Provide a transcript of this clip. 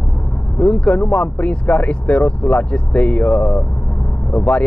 Încă nu m-am prins care este rostul acestei variații.